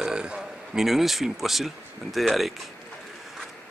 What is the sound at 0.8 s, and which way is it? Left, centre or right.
Speech, centre.